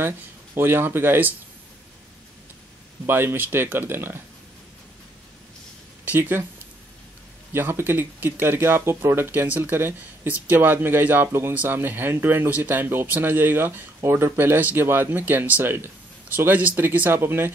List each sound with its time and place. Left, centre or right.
0.6 s speech: right
3.1 s speech: right
6.0 s speech: right
7.5 s speech: right